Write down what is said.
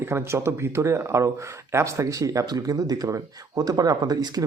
এখানে যত ভিতরে আরও অ্যাপস থাকে সেই অ্যাপসগুলো কিন্তু দেখতে পাবেন। হতে পারে আপনাদের স্ক্রিনে।